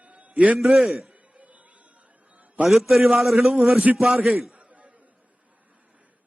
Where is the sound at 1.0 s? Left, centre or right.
Right.